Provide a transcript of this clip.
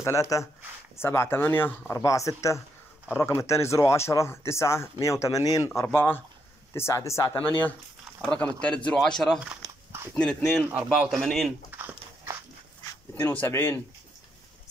3 78 46. الرقم الثاني 010 9 180 4 9 9 8. الرقم الثالث 010 22 84 72.